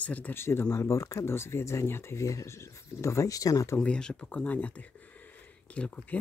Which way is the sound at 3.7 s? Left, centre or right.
Centre.